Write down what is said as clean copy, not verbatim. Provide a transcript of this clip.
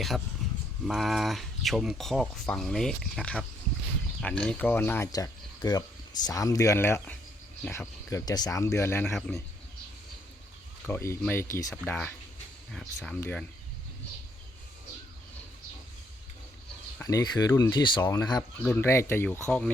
ครับ มาชมคอกฝั่งนี้นะครับ อันนี้ก็น่าจะเกือบ 3 เดือนแล้วนะครับ เกือบจะ 3 เดือนแล้วนะครับนี่ ก็อีกไม่กี่สัปดาห์นะครับ3 เดือน อันนี้คือรุ่นที่ 2 นะครับ รุ่นแรกจะอยู่คอกนี้